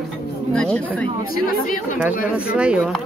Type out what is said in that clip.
Ну, у каждого свое.